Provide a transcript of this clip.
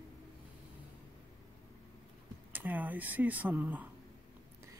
Yeah, I see some.